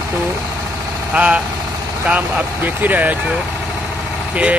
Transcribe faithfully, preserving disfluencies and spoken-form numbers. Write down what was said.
તો આ કામ આપ દેખી રહ્યા છો કે.